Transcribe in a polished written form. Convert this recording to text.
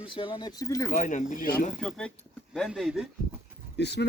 Falan hepsi bilir. Aynen biliyorlar. Yani bu köpek bendeydi. İsmi.